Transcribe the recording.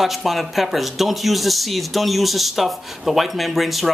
Scotch bonnet peppers. Don't use the seeds, don't use the stuff, the white membrane surrounding.